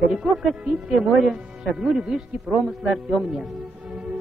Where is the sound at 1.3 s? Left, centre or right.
Centre.